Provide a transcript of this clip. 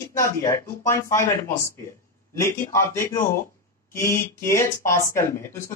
कितना दिया है, 2.5 एटमॉस्फेयर, लेकिन आप देख रहे हो कि KH pascal में, तो इसको।